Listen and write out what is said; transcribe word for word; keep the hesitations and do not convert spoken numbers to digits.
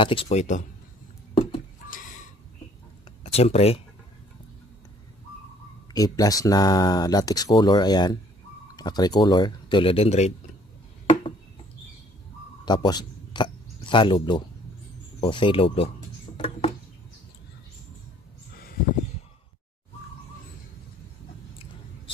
Latex po ito. At syempre, A plus na latex color, ayan, acrylic color, toluidine red, tapos phthalo blue o phthalo blue.